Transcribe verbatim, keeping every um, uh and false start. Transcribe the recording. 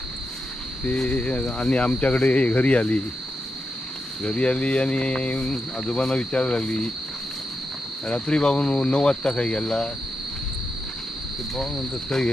ते आणि आमच्याकडे घरी आली. घरी आली आणि आजोबांना विचारायला लागली, रात्री बाबा नऊ वाजता काही गेला? ते बाबा म्हणतात खंय.